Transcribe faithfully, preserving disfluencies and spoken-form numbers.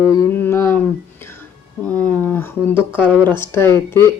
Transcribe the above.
ಇನ್ನು ಒಂದು ಕಾಲು ಅವರ್ ಅಷ್ಟೇ ಐತಿ.